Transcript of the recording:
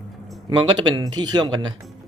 มันก็จะเป็นที่เชื่อมกันนะ